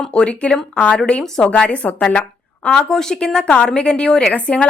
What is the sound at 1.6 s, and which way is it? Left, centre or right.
Speech, left.